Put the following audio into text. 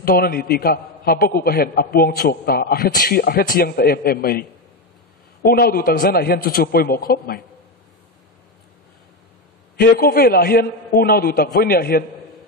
Dawn a ni tih kha Habakkuk-a hian a puang chhuak ta, a hre chiang ta em em mai a ni. Unau duh tak zanah hian chu chu pawimawh khawp mai. He khawvelah hian unau duh tak vawinia hian.